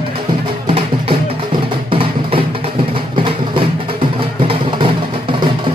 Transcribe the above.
(no speech)